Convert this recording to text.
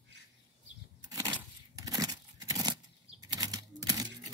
(no speech)